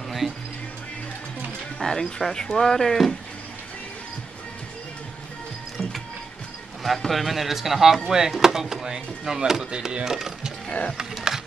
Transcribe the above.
Adding fresh water. I'm gonna put them in there, they're just gonna hop away, hopefully. Normally that's what they do. Yeah.